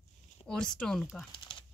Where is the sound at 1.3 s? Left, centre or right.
Left.